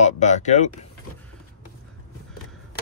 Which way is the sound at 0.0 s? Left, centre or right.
Left.